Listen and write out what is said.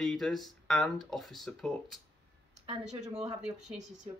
Leaders and office support. And the children will have the opportunity to